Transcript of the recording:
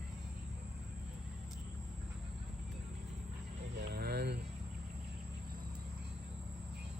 Ayan.